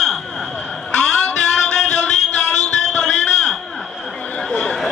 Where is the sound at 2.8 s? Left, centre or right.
Centre.